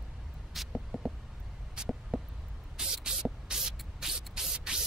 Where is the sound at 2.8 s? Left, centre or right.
Centre.